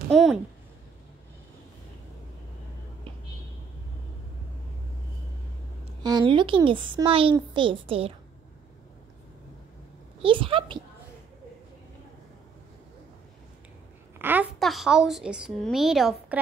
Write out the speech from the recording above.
Own. And looking his smiling face there. He's happy. As the house is made of